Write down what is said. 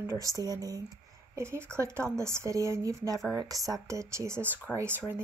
Understanding. If you've clicked on this video and you've never accepted Jesus Christ or any